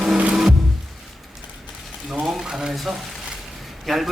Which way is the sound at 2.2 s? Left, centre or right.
Centre.